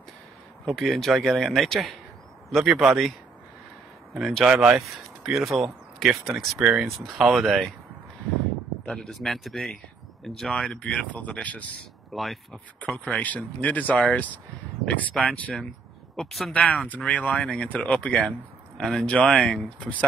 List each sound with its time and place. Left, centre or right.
0.7 s speech: centre
4.5 s speech: centre
6.9 s speech: centre
8.9 s speech: centre
12.1 s speech: centre
13.2 s speech: centre
16.2 s speech: centre
16.5 s speech: centre